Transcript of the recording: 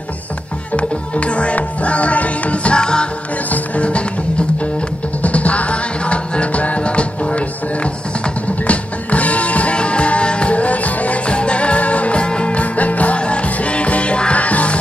Grip the reins of history, high on their battle horses, and meeting at the.